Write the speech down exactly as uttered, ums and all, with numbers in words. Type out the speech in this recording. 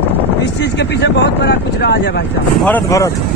इस चीज के पीछे बहुत बड़ा कुछ राज है भाई साहब। भरत भरत।